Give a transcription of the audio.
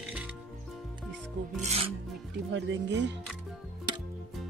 इसको भी हम मिट्टी भर देंगे।